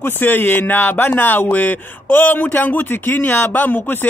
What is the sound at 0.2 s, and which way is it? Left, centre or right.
Speech, left.